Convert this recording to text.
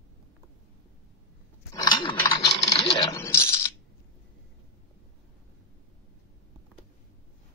Yeah.